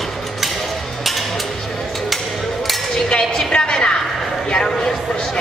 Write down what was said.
Činka je připravená. Jaromír Sršek.